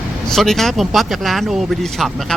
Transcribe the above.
สวัสดีครับ ผมป๊อปจากร้าน OBD Shop นะครับ